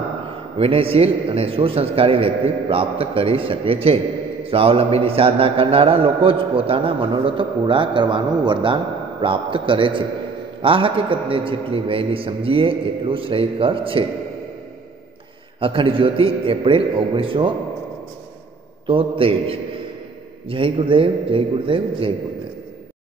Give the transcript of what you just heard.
વિનયશીલ અને સુસંસ્કારી વ્યક્તિ પ્રાપ્ત કરી શકે છે. સ્વાવલંબીની સાધના કરનારા લોકો જ પોતાના મનોરથો પૂરા કરવાનું વરદાન પ્રાપ્ત કરે છે. આ હકીકતને જેટલી વહેલી સમજીએ એટલું શ્રેયકર છે. અખંડ જ્યોતિ, એપ્રિલ 1973. જય ગુરુદેવ, જય ગુરુદેવ, જય ગુરુદેવ.